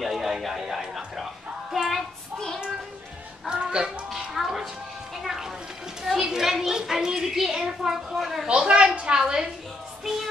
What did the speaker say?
Yeah, knock it off. Dad, stand on Go. the couch and I want to put the Excuse me, I need to get in a far corner. Hold on, Talon. Stand.